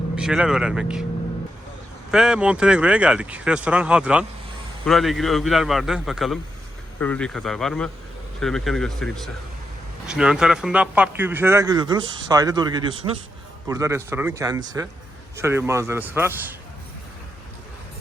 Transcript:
Bir şeyler öğrenmek. Ve Montenegro'ya geldik. Restoran Hadran. Burayla ilgili övgüler vardı. Bakalım övüldüğü kadar var mı? Şöyle mekanı göstereyim size. Şimdi ön tarafında pub gibi bir şeyler görüyordunuz. Sahile doğru geliyorsunuz. Burada restoranın kendisi. Şöyle bir manzarası var.